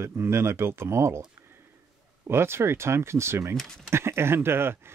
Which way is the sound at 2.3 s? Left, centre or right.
Right.